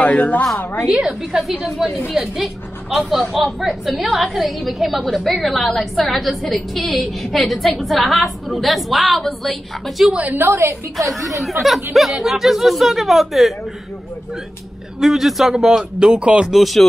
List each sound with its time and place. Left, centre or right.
0.0 s a woman's voice: left
0.8 s speech: centre
1.9 s a woman's voice: left
2.1 s a woman's voice: centre
10.1 s a woman's voice: right
10.4 s a woman's voice: right
11.2 s a woman's voice: centre
15.0 s speech: centre
16.4 s a woman's voice: centre